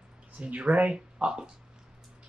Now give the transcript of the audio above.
Sinjaray, up.